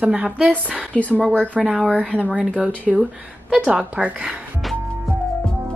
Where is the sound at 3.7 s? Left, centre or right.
Centre.